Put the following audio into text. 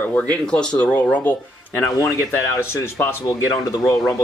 We're getting close to the Royal Rumble, and I want to get that out as soon as possible, get onto the Royal Rumble.